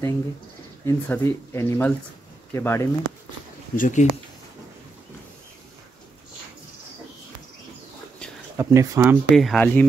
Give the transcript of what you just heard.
देंगे इन सभी एनिमल्स के बारे में जो कि अपने फार्म पे हाल ही।